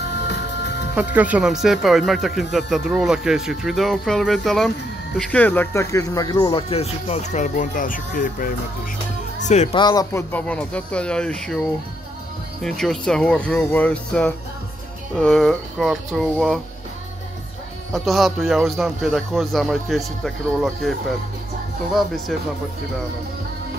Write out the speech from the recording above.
Hát köszönöm szépen, hogy megtekintetted róla készült videófelvételem, és kérlek, tekintsd meg róla készült nagy felbontású képeimet is. Szép állapotban van, a teteje is jó, nincs összehorzsolva, össze karcolva. Hát a hátuljához nem férek hozzá, majd készítek róla képet. További szép napot kívánok!